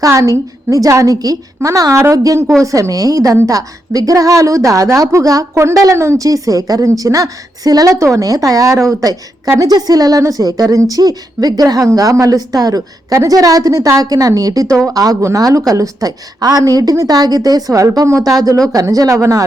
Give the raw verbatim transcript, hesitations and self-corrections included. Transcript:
కానీ నిజానికి మన ఆరోగ్యం కోసమే ఇదంతా. విగ్రహాలు దాదాపుగా కొండల నుంచి సేకరించిన శిలలతోనే తయారవుతాయి. ఖనిజ శిలలను సేకరించి విగ్రహంగా మలుస్తారు. ఖనిజ రాతిని తాకిన నీటితో ఆ గుణాలు కలుస్తాయి. ఆ నీటిని తాగితే స్వల్ప మోతాదులో ఖనిజ లవణాలు.